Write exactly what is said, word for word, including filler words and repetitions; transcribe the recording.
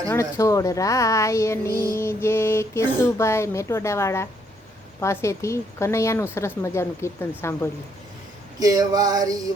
રણછોડ રાયની જય. કેશુભાઈ મેટોડાવાળા પાસેથી કનૈયાનું સરસ મજાનું કીર્તન સાંભળ્યું. કે વારી.